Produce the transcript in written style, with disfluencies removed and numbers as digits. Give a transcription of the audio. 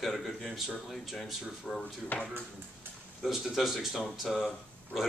Had a good game, certainly. James threw for over 200, and those statistics don't really